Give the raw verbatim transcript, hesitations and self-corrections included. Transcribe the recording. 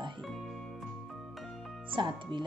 आहे. सातवीला.